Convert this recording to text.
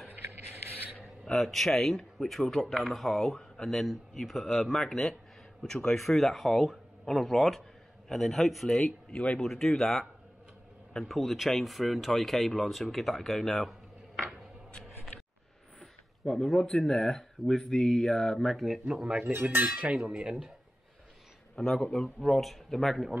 A chain which will drop down the hole, and then you put a magnet which will go through that hole on a rod, and then hopefully you're able to do that and pull the chain through and tie your cable on. So we'll give that a go now. Right, my rod's in there with the magnet, not the magnet, with the chain on the end, and I've got the rod, the magnet on.